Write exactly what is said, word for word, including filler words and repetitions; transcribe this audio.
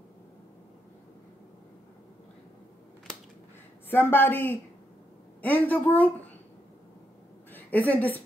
Somebody in the group is in